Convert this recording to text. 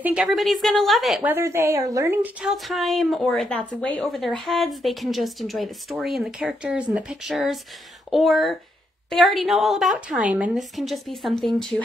I think everybody's gonna love it, whether they are learning to tell time or that's way over their heads. They can just enjoy the story and the characters and the pictures, or they already know all about time, and this can just be something to